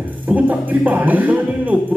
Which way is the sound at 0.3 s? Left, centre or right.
Right.